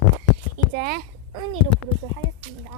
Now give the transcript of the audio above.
이제 은희로 부르도록 하겠습니다.